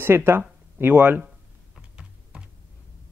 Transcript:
Z igual.